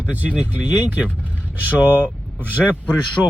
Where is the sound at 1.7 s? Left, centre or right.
Right.